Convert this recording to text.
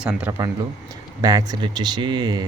సంత్రా పండ్లు. Back side వచ్చేసి.